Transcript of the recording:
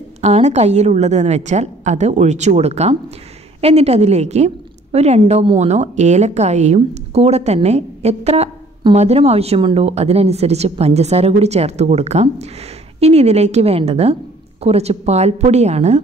ആണ് കയ്യിലുള്ളത് എന്ന് വെച്ചാൽ അത് ഒഴിച്ചു കൊടുക്കാം. എന്നിട്ടതിലേക്ക് ഒരു രണ്ടോ മൂന്നോ ഏലക്കായയും കൂടെ തന്നെ എത്ര മധുരം ആവശ്യമുണ്ടോ അതിനനുസരിച്ച് പഞ്ചസാര കൂടി ചേർത്ത് കൊടുക്കാം. ഇനി ഇതിലേക്ക് വേണ്ടത് കുറച്ച് പാൽപ്പൊടിയാണ്.